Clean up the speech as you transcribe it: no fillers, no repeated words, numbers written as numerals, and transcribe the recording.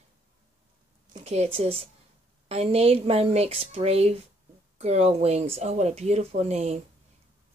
Okay, it says, I named my mix Brave Girl Wings. Oh, what a beautiful name.